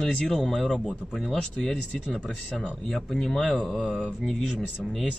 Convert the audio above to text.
Анализировала мою работу, поняла, что я действительно профессионал. Я понимаю в недвижимости, у меня есть